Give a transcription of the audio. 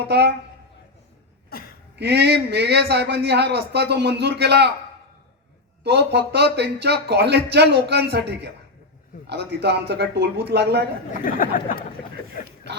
होता की मेघे साहेबांनी हा रस्ता जो मंजूर केला तो फक्त त्यांच्या कॉलेजच्या लोकांसाठी केला. आता तिथं आमचं काय टोलबूथ लागलाय का?